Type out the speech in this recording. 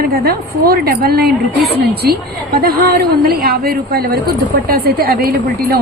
కదా, 499 రూపీస్ నుంచి 1650 రూపాయల వరకు దుపట్టాస్ అయితే అవైలబిలిటీలో.